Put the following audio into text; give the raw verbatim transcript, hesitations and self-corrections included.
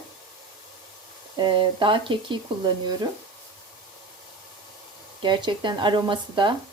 E, dağ kekiği kullanıyorum. Gerçekten aroması da